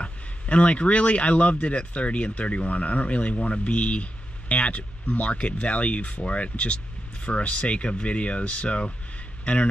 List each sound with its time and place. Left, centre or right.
0.0 s speech: left